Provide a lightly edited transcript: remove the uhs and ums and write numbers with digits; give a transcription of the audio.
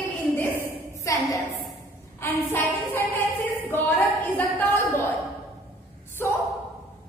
In this sentence. And second sentence is Gaurav is a tall boy. So